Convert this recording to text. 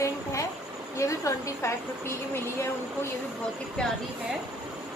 Print है। ये भी 25 रुपी की मिली है उनको। ये भी बहुत ही प्यारी है।